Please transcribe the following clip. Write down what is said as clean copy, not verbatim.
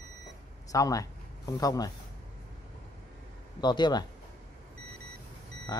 Xong này, không thông này. Dò tiếp này.